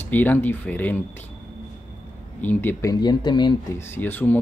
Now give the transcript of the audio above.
Respiran diferente, independientemente si es un